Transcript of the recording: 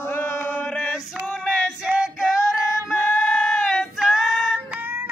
और सुने से घर में।